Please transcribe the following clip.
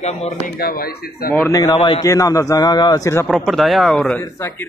Morning का भाई Sirsa. Morning ना भाई, के नाम था जगह का? सिरसा प्रॉपर था या और? सिरसा।